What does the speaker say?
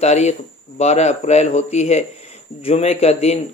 तारीख़ 12 अप्रैल होती है, जुमे का दिन।